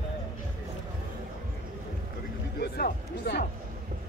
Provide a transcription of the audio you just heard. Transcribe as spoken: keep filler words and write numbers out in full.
Avec le vidéo.